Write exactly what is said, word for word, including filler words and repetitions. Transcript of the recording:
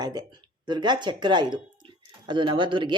ಇದೆ. ದುರ್ಗಾ ಚಕ್ರ ಇದು. ಅದು ನವದುರ್ಗೆ.